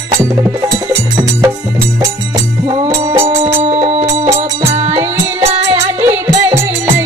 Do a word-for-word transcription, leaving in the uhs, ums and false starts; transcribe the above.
हो।